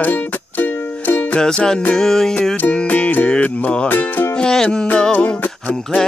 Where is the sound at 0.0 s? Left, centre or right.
Left.